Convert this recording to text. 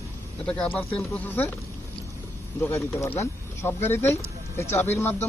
এটাকে আবার সেম প্রসেসে ঢোকাই দিতে পারবেন। সব গাড়িতেই এই চাবির মাধ্যমে।